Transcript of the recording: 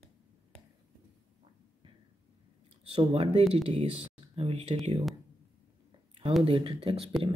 So what they did is, I will tell you how they did the experiment.